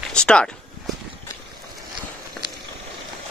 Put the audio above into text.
Start.